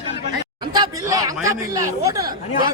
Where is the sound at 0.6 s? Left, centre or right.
Centre.